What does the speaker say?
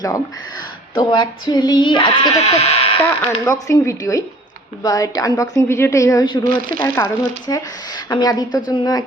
Blog. তো actually আজকে এটা একটা আনবক্সিং ভিডিওই, বাট আনবক্সিং ভিডিওটা এইভাবে শুরু হচ্ছে তার কারণ হচ্ছে আমি আদিত্যর জন্য।